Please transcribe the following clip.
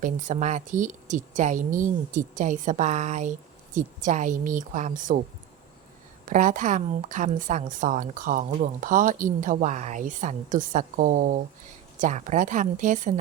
เป็นสมาธิจิตใจนิ่ง จิตใจสบาย จิตใจมีความสุข พระธรรมคำสั่งสอนของหลวงพ่ออินถวาย สันตุสโก จากพระธรรมเทศนา